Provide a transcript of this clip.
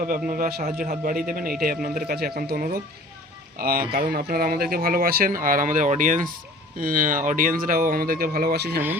আপনারা সাহায্যের হাত বাড়িয়ে দেবেন, এইটাই আপনাদের কাছে একান্ত অনুরোধ। কারণ আপনারা আমাদেরকে ভালোবাসেন আর আমাদের অডিয়েন্সরাও আমাদেরকে ভালোবাসে যেমন।